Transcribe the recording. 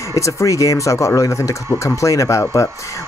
It's a free game, so I've got really nothing to complain about, but